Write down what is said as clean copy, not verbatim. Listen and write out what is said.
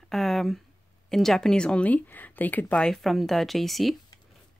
in Japanese only that you could buy from the JC.